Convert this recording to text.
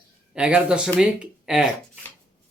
11.1।